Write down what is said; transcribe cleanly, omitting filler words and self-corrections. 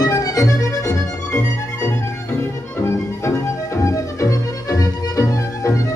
(no speech)